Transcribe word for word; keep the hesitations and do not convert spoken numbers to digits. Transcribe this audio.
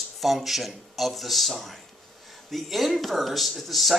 Function of the sine. The inverse is the second.